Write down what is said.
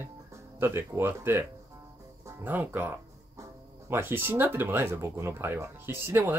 だってこうやって、なんか、まあ必死になってでもないんですよ、僕の場合は。必死でもな